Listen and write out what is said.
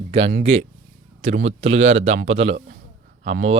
గంగి త్రిమూర్తులు గారి దంపతులు అమ్మవారి.